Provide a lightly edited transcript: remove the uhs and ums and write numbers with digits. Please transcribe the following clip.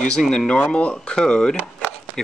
Using the normal code, if